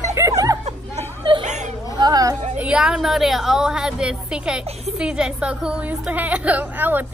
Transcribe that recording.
Y'all know that old house that CJ So Cool used to have? I would.